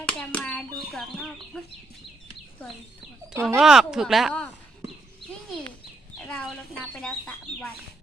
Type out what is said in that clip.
จะมาดูถั่วงอก ถั่วงอกถูกแล้ว ที่เรารดน้ำไปแล้ว3 วัน